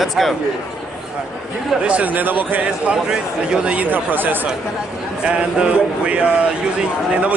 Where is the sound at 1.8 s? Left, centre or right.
Right.